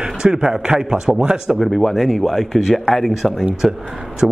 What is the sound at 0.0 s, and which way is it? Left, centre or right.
A man's voice, centre.